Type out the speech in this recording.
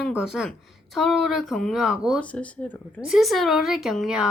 것은 서로를 격려하고 스스로를. 스스로를 격려하고.